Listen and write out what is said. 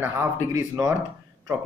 Degrees north, Tropic.